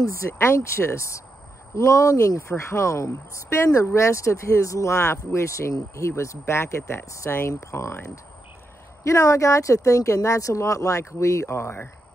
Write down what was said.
Anxious, longing for home, spend the rest of his life wishing he was back at that same pond. You know, I got to thinking that's a lot like we are.